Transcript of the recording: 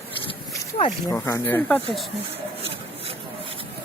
Ładnie, Kochanie. Sympatycznie.